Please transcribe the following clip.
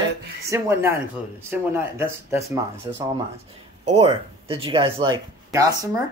Sim 1 not included. Sim 1 not. That's mine. That's all mine. Or did you guys like Gossamer?